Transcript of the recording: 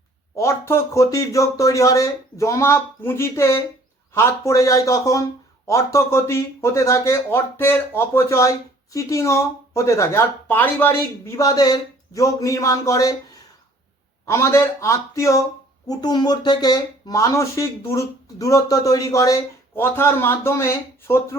অর্থ ক্ষতির যোগ তৈরি হয়, জমা পুঁজিতে হাত পড়ে যায়, তখন অর্থ ক্ষতি হতে থাকে, অর্থের অপচয়, চিটিংও হতে থাকে। আর পারিবারিক বিবাদের যোগ নির্মাণ করে, আমাদের আত্মীয় কুটুম্ব থেকে মানসিক দূরত্ব তৈরি করে, কথার মাধ্যমে শত্রু।